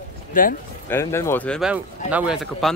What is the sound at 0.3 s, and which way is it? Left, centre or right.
Speech, left.